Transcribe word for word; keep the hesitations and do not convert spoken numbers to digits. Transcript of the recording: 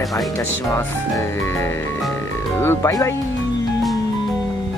お願いいたします。バイバイ。